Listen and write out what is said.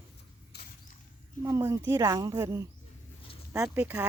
มาเบิ่งทีหลังเพิ่นตัดไปขาย